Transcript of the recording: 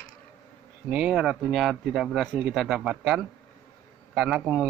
Ini ratunya tidak berhasil kita dapatkan karena kemungkinan.